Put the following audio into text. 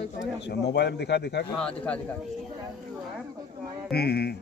अच्छा, मोबाइल में दिखा दिखा के? हाँ, दिखा दिखा के।